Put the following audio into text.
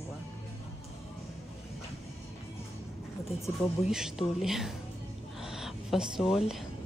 Вот эти бобы, что ли? Фасоль.